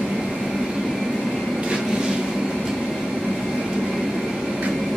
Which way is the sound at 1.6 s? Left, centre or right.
Centre.